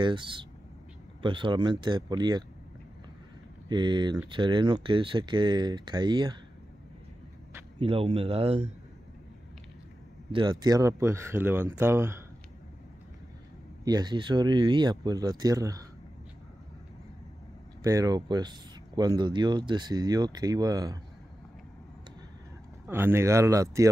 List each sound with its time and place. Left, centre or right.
0.0 s speech: right
3.6 s speech: centre
7.8 s speech: right
10.3 s speech: centre
13.8 s speech: centre
17.8 s speech: centre
22.8 s speech: centre